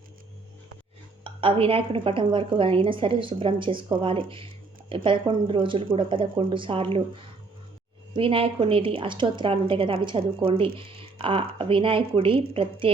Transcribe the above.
ఆ వినాయకుని పటం వరకు అయినా సరే శుభ్రం చేసుకోవాలి. 11 రోజులు కూడా 11 సార్లు వినాయకునిది అష్టోత్తరాలు ఉంటాయి కదా, అవి చదువుకోండి. ఆ వినాయకుడి ప్రత్యేక.